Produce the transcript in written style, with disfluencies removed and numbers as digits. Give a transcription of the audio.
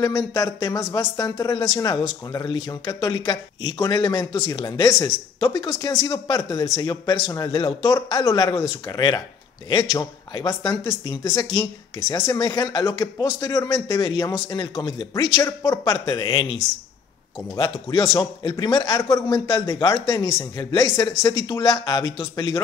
Complementar temas bastante relacionados con la religión católica y con elementos irlandeses, tópicos que han sido parte del sello personal del autor a lo largo de su carrera. De hecho, hay bastantes tintes aquí que se asemejan a lo que posteriormente veríamos en el cómic de Preacher por parte de Ennis. Como dato curioso, el primer arco argumental de Garth Ennis en Hellblazer se titula Hábitos Peligrosos.